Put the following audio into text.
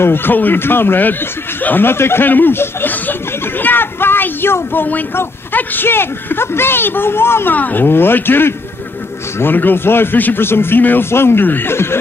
No, Colin Conrad. I'm not that kind of moose. Not by you, Bullwinkle. A chick, a babe, a woman. Oh, I get it. Want to go fly fishing for some female flounder.